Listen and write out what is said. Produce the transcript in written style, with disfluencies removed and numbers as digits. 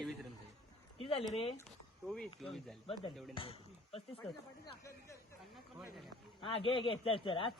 23 run झाले. किती झाले रे? 24. 24 झाले. बस झाले. तेवढे नाही. 35 कर. हा, घे घे, चल चल हा.